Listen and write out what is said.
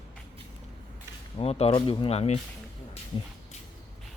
อ๋อต่อรถอยู่ข้างหลังนี่ นี่